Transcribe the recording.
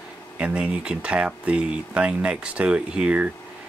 And then you can tap the thing next to it here.